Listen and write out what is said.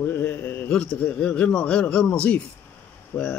غير نظيف.